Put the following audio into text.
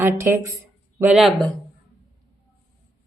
8x બરાબર.